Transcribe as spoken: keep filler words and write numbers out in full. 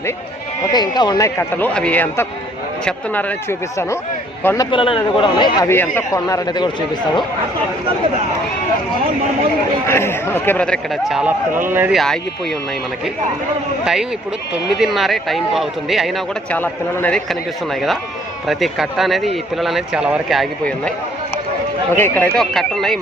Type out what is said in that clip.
Okay, ఇంకా ఉన్నాయి కట్టలు, అవి ఎంత చెప్తున్నారనేది చూపిస్తాను. కొన్న పిల్లలు అనేది కూడా ఉన్నాయి, అవి ఎంత కొన్నారనేది కూడా చూపిస్తాను. ఓకే బ్రదర్, ఇక్కడ చాలా పిల్లలు అనేది ఆగిపోయి ఉన్నాయి. మనకి టైం ఇప్పుడు తొమ్మిదిన్నరే టైం అవుతుంది, అయినా కూడా చాలా పిల్లలు అనేది కనిపిస్తున్నాయి కదా. ప్రతి కట్ట అనేది ఈ పిల్లలు అనేది చాలా వరకు ఆగిపోయి ఉన్నాయి. ఓకే, ఇక్కడైతే ఒక కట్ట ఉన్నాయి.